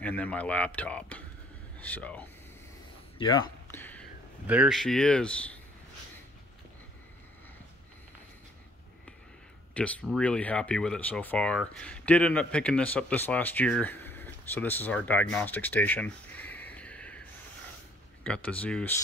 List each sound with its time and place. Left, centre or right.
0.0 s speech: centre
3.2 s speech: centre
3.7 s a sound: centre
4.5 s speech: centre
9.8 s speech: centre
18.2 s speech: centre